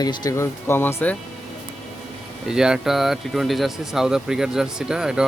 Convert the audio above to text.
Stock কম আছে। এই যে আরেকটা T20 jersey, south আফ্রিকার জার্সিটা, এটা।